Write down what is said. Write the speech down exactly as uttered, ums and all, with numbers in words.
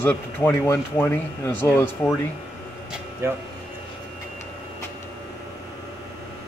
Up to twenty-one twenty and as low as forty. Yep.